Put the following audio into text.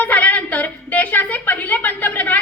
झाल्यानंतर देशाचे पहिले पंतप्रधान.